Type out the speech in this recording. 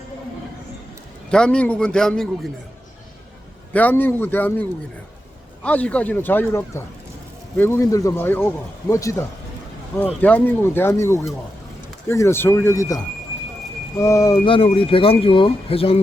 대한민국은 대한민국이네요. 대한민국은 대한민국이네요. 아직까지는 자유롭다. 외국인들도 많이 오고 멋지다. 대한민국은 대한민국이고 여기는 서울역이다. 나는 우리 배강주 회장.